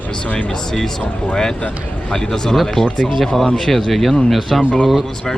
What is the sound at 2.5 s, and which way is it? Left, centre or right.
Speech, centre.